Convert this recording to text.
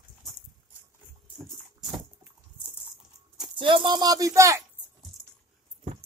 Tell Mama I'll be back.